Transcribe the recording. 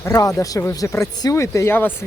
Рада, що ви вже працюєте. Я вас